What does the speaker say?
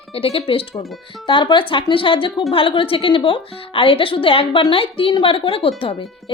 এটাকে পেস্ট করব। তারপরে ছাঁকনির সাহায্যে খুব ভালো করে ছেঁকে নেব। আর এটা শুধু একবার নয়, তিনবার করে করতে হবে।